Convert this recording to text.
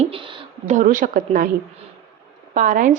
धरू शकत नाही. पारायण.